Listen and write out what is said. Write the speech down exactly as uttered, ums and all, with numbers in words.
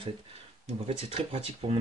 Fait. Donc en fait c'est très pratique pour mon